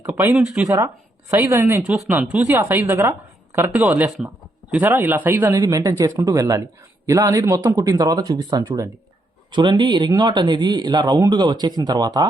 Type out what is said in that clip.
ఇక పైనుంచి చూసారా సైజ్ అనేది నేను చూస్తున్నాను, చూసి ఆ సైజ్ దగ్గర కరెక్ట్గా వదిలేస్తున్నా. చూసారా, ఇలా సైజ్ అనేది మెయింటైన్ చేసుకుంటూ వెళ్ళాలి. ఇలా అనేది మొత్తం కుట్టిన తర్వాత చూపిస్తాను చూడండి. చూడండి, రింగ్ not అనేది ఇలా రౌండ్గా వచ్చేసిన తర్వాత.